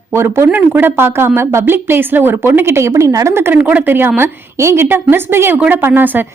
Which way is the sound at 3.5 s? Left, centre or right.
Right.